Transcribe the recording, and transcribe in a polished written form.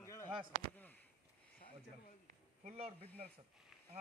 ಹಾಂ sir, full ಅವ್ರು ಬಿದ್ಮೇಲೆ sir.